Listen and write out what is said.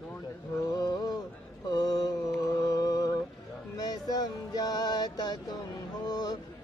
हो, मैं समझा था तुम हो।